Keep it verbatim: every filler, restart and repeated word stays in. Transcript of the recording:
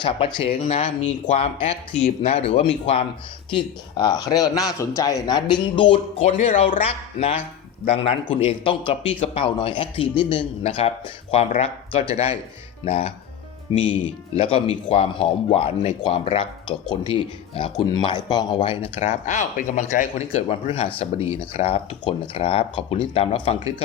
ฉับกระเฉงนะมีความ active นะหรือว่ามีความที่เขาเรียกว่าน่าสนใจนะดึงดูดคนที่เรารักนะดังนั้นคุณเองต้องกระปรี้กระเปร่าหน่อย active นิดนึงนะครับความรักก็จะได้นะ มีแล้วก็มีความหอมหวานในความรักกับคนที่คุณหมายปองเอาไว้นะครับอ้าวเป็นกำลังใจให้คนที่เกิดวันพฤหัสบดีนะครับทุกคนนะครับขอบคุณที่ตามรับฟังคลิป